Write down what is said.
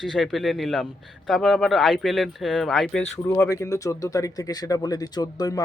আইপিএলে নিলাম। তারপর আবার আইপিএল শুরু হবে কিন্তু 14 তারিখ থেকে, সেটা বলে দিই, 14ই।